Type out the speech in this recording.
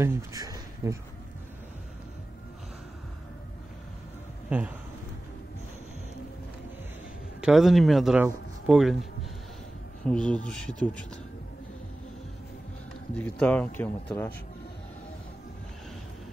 Как да не ми е драго? Погледни. Въздушителчета. Дигитален километраж.